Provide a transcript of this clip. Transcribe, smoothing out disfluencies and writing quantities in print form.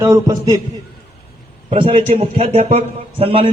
उपस्थित प्रशालेचे मुख्याध्यापक सन्माननीय.